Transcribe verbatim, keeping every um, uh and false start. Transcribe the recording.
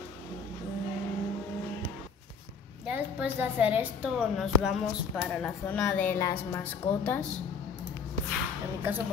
Ya después de hacer esto nos vamos para la zona de las mascotas. En mi caso.